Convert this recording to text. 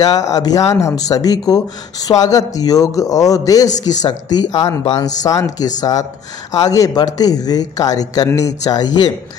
अभियान हम सभी को स्वागत योग्य और देश की शक्ति आन बान शान के साथ आगे बढ़ते हुए कार्य करनी चाहिए।